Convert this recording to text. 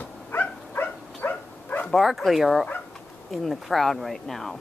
Barkley are in the crowd right now.